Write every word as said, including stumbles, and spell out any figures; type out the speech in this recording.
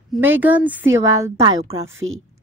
Megan Sewell biography.